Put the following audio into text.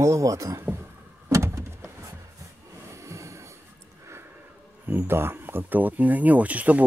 Маловато. Да, как-то вот не очень. Чтобы